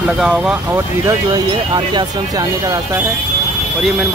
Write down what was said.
लगा होगा। और इधर जो है ये आर के आश्रम से आने का रास्ता है और ये मेन।